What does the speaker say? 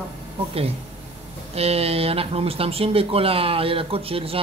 אוקיי, אנחנו משתמשים בכל הירקות.